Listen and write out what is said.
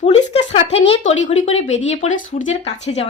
পুলিশকে সাথে নিয়ে তড়িঘড়ি করে বেরিয়ে পড়ে সূর্যের কাছে যাওয়ার।